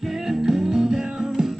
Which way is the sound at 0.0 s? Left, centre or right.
Centre.